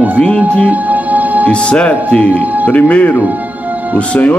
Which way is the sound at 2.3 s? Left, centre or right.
Right.